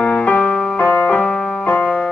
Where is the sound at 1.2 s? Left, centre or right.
Centre.